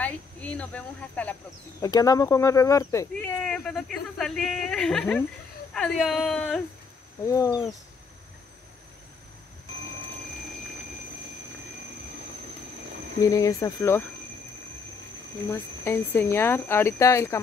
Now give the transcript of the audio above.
Y nos vemos hasta la próxima. Aquí andamos con el Reduarte. Siempre no quiso salir. Adiós. Adiós. Miren esta flor. Vamos a enseñar. Ahorita el